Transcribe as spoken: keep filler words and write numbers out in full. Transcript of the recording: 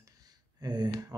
Eh,